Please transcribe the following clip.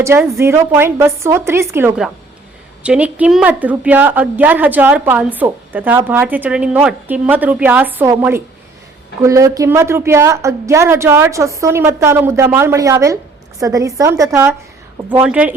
વજન 0.230 કિલોગ્રામ, જેની કિંમત રૂપિયા 11,500 તથા ભારતીય ચલણી નોટ કિંમત રૂપિયા 100 મળી કુલ કિંમત રૂપિયા 11,600ની મત્તાનો મુદ્દામાલ મળી આવેલ. સદર ઇસમ તથા વોન્ટેડ.